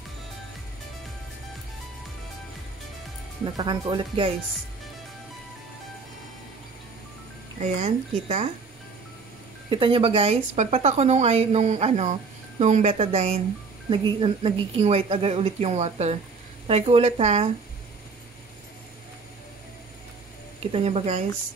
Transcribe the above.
Natakan ko ulit guys. Ayan, kita? Kita niyo ba guys? Pagpatak ko nung betadine, nagiging white agad ulit yung water. Try ko ulit ha. Kita niyo ba guys?